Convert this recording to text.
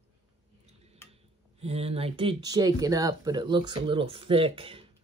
And I did shake it up, but it looks a little thick.